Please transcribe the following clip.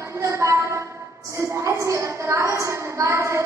અંદર બહાર જે જાય છે, અંદર આવે છે અને બહાર જાય.